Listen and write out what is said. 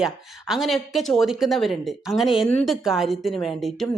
അങ്ങനെയൊക്കെ ചോദിക്കുന്നവരുണ്ട്. അങ്ങനെ എന്ത് കാര്യത്തിന് വേണ്ടിയിട്ടും.